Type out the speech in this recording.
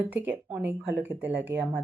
থেকে অনেক ভালো খেতে লাগে আমার।